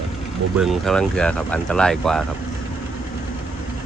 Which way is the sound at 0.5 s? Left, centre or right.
Centre.